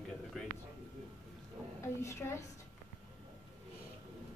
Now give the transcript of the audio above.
Get their grades. Are you stressed?